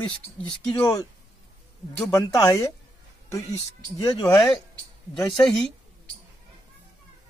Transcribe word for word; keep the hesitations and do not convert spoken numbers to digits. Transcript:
इस, इसकी जो जो बनता है ये, तो इस ये जो है जैसे ही।